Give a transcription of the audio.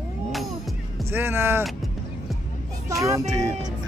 Zena! Shontit.